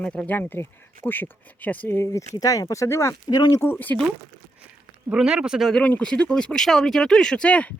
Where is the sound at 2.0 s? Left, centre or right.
Left.